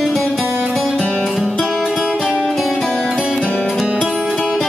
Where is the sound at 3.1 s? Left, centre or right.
Centre.